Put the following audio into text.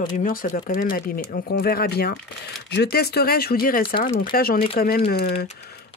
Du mur, ça doit quand même abîmer. Donc on verra bien. Je testerai, je vous dirai ça. Donc là, j'en ai quand même.